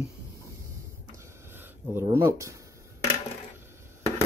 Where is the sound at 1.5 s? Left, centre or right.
Centre.